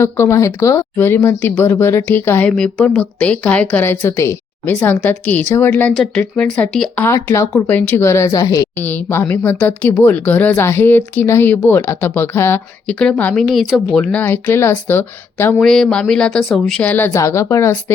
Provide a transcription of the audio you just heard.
रक्कम आहेत ग. ईश्वरी म्हणती, बरं बरं ठीक आहे, मी पण बघते काय करायचं ते. मी सांगतात की हिच्या वडिलांच्या ट्रीटमेंटसाठी 8 लाख रुपयांची गरज आहे. मामी म्हणतात की बोल, गरज आहेत की नाही बोल. आता बघा, इकडे मामीने हिचं बोलणं ऐकलेलं असतं, त्यामुळे मामीला आता संशयाला जागा पण असते.